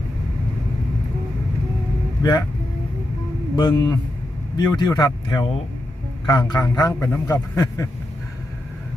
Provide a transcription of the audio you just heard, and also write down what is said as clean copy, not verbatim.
แวะ เบิง วิวทิวทัศน์แถว ข้างทางไปน้ำครับ